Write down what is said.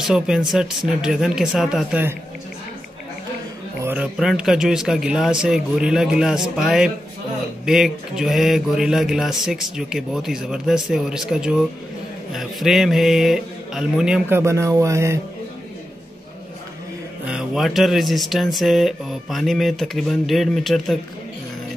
665 Snapdragon के साथ आता है। और फ्रंट का जो इसका गिलास है गोरिल्ला गिलास 5 और बैक जो है गोरिल्ला गिलास 6, जो कि बहुत ही ज़बरदस्त है। और इसका जो फ्रेम है ये अल्मोनियम का बना हुआ है, वाटर रेजिस्टेंस है और पानी में तकरीबन 1.5 मीटर तक।